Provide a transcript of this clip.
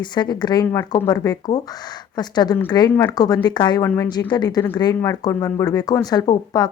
ನೈಸಾಗಿ grind ಮಾಡ್ಕೊಂಬರಬೇಕು. First ಅದನ್ನು grind ಮಾಡ್ಕೊಬಂದು ಕಾಯಿ ಒಣಮೆಣ್ಸಿನ್ಕಾಯಿ ಇದನ್ನು ಗ್ರೈಂಡ್ ಮಾಡ್ಕೊಂಡು ಬಂದುಬಿಡಬೇಕು. ಒಂದು ಸ್ವಲ್ಪ ಉಪ್ಪು.